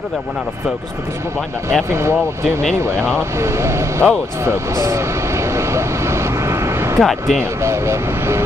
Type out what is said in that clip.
That went out of focus because you went behind the effing wall of doom anyway, huh? Oh, it's focused. God damn.